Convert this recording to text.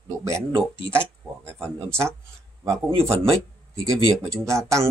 Độ bén, độ tí tách của cái phần âm sắc. Và cũng như phần mic thì cái việc mà chúng ta tăng.